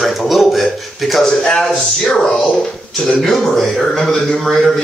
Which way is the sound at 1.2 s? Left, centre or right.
Centre.